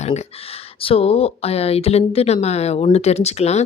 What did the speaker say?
So இதுலேருந்து நம்ம ஒன்று தெரிஞ்சுக்கலாம்.